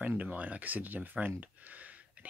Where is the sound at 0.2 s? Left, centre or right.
Right.